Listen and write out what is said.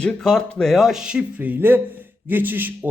Kart veya şifre ile geçiş.